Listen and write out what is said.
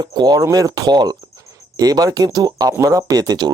কর্মের ফল এবার কিন্তু আপনারা পেতে চলেছেন।